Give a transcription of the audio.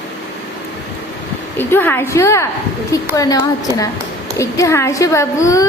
একটু হাসো, ঠিক করে নেওয়া হচ্ছে না, একটু হাসো বাবু।